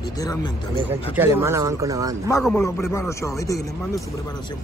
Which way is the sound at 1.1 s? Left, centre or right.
Centre.